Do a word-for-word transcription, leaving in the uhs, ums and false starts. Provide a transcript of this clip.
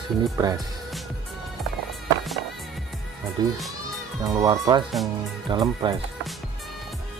Sini press. Jadi yang luar press, yang dalam press.